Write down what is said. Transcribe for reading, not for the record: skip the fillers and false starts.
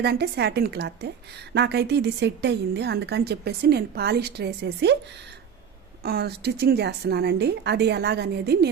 లేదంటే సాటిన్ క్లాతే. నాకైతే ఇది సెట్ అయ్యింది, అందుకని చెప్పేసి నేను పాలిస్టర్ వేసేసి స్టిచ్చింగ్ చేస్తున్నానండి. అది ఎలాగనేది నేను.